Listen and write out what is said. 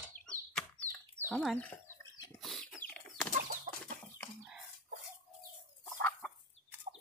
Come on.